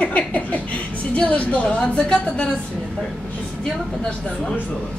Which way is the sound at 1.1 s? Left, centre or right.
Left.